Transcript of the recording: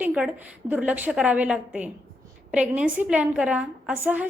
गोष्टींकडे दुर्लक्ष करावे लागते. प्रेग्नेन्सी प्लॅन करा. असा हा.